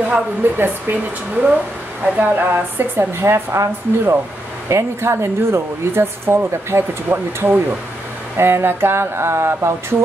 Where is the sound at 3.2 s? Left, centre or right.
Right.